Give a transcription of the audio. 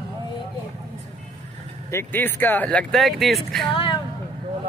1.30 का लगता है, 1.30।